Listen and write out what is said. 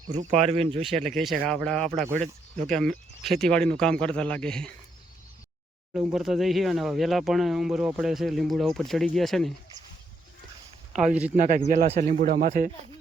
રૂપા અરવિંદ જોશે એટલે કહે છે કે આપણા આપણા ઘોડે જો કે આમ ખેતીવાડીનું કામ કરતા લાગે છે. ઉંબરતા જઈએ અને વેલા પણ ઉંબરવા પડે છે. લીંબુડા ઉપર ચડી ગયા છે ને, આવી જ રીતના કાંઈક વેલા છે લીંબુડા માથે.